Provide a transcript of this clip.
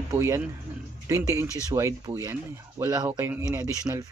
Po yan. 20 inches wide po yan. Wala ho kayong any additional.